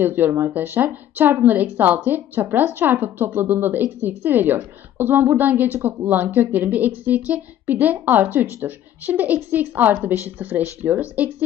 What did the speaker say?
Yazıyorum arkadaşlar. Çarpımları eksi 6'yı çapraz çarpıp topladığımda da eksi x'i veriyor. O zaman buradan gelecek olan köklerin bir eksi 2 bir de artı 3'tür. Şimdi eksi x artı 5'i 0'a eşitliyoruz. Eksi